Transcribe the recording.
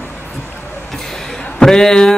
ព្រះ